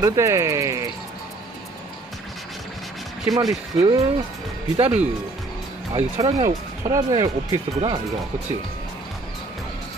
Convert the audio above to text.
베르데, 키마리스, 비다르. 아, 이거 철야의 오피스구나 이거. 그치?